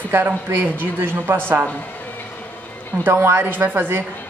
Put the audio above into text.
Ficaram perdidas no passado. Então o Áries vai fazer